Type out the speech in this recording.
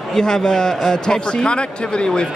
You have a Type-C? For connectivity, we've